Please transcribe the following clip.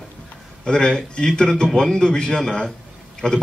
ಆದ್ರೆ ಈ ತರದ್ದು ಒಂದು ವಿಷಯನ ಅದು.